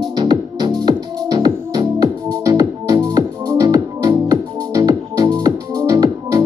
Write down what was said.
(no speech)